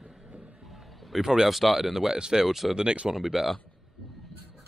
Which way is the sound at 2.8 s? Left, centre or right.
Centre.